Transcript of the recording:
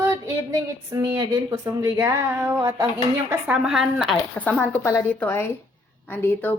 Good evening, it's me again, Pusong Ligaw. At ang inyong kasamahan, ay, kasamahan ko pala dito ay, andito.